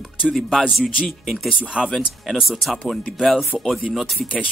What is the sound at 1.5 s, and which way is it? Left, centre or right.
Speech, centre.